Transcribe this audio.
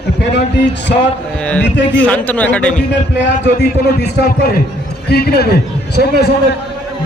Penalty shot নিতে গিয়ে Shantanu academy. টিমের প্লেয়ার যদি কোনো ডিস্টার্ব করে, কিক নেবে, সঙ্গে সঙ্গে।